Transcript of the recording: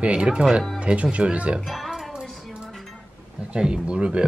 그냥 이렇게만 대충 지워주세요. 살짝 이 무릎에.